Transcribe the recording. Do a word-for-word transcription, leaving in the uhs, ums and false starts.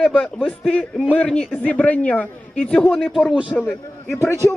Треба вести мирні зібрання. І цього не порушили. І причому